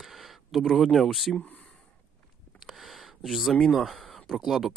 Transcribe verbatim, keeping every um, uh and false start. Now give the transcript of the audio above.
Доброго дня усім. Значить, заміна прокладок.